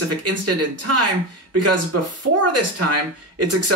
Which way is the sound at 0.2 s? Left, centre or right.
Right.